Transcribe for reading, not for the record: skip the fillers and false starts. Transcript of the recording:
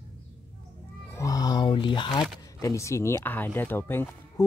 Wow, lihat. Dan di sini ada topeng.